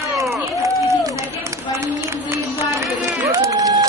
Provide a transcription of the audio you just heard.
Следите за тем, чтобы они не заезжали в эту территорию.